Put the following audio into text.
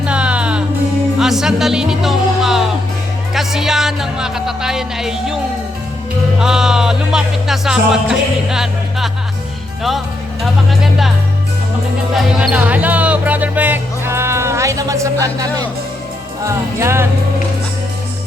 Na sandali nitong kasiyahan ng mga katatayan ay yung lumapit na sa pagkainan. No? Napakaganda. Napakaganda yung ano. Hello, Brother Beck. Hi naman sa vlog natin. Yan.